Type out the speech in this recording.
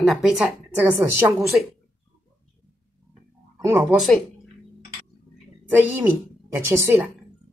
那配菜，这个是香菇碎、红萝卜碎，这薏米也切碎了。